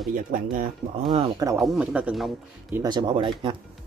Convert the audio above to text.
Bây giờ các bạn bỏ một cái đầu ống mà chúng ta cần nong thì chúng ta sẽ bỏ vào đây ha.